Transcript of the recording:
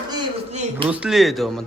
Bruce Lee आहे तो. मग.